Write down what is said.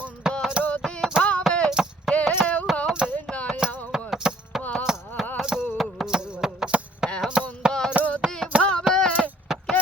দরদি ভাবে কেউ হবে না আমার মা গো, এমন দরদি ভাবে।